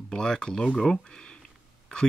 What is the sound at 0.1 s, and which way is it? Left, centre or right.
Speech, centre.